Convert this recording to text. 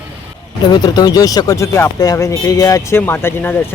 તો મિત્રો, તમે જોઈ શકો છો કે આપણે હવે નીકળી ગયા છીએ માતાજીના દર્શન.